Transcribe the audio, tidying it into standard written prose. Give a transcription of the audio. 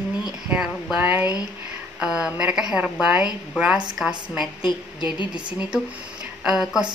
Ini Hair by mereknya Hair by Brush Cosmetic. Jadi di sini tuh.